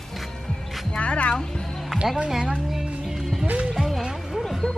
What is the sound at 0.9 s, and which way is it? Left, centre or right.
Speech, left.